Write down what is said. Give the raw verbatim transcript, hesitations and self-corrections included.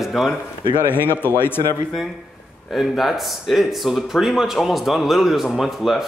Is done. They gotta hang up the lights and everything, and that's it. So they're pretty much almost done. Literally, there's a month left.